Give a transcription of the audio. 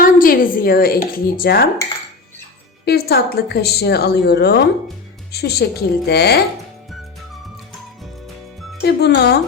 Cevizi yağı ekleyeceğim. Bir tatlı kaşığı alıyorum. Şu şekilde. Ve bunu